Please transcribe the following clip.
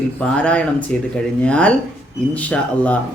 പാരായണം ചെയ്ത് കഴിഞ്ഞാൽ ഇൻഷാ അള്ളാഹ്.